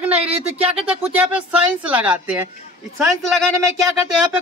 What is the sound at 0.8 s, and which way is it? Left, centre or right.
Speech, centre.